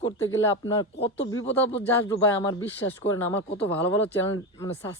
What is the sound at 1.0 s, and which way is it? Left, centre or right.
Speech, left.